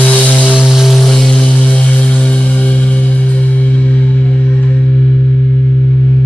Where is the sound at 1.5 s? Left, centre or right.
Left.